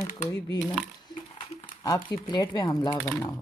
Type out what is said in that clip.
कोई भी ना आपकी प्लेट में हमला ना हो।